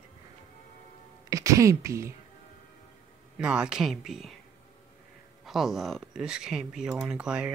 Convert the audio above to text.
It can't be. No, it can't be. Hold up. This can't be the only glider.